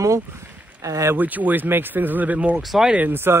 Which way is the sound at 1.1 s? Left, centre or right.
Right.